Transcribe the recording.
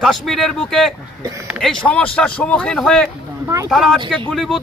কাশ্মীরের বুকে এই সমস্যার সম্মুখীন হয়ে তারা আজকে গুলিবদ্ধ।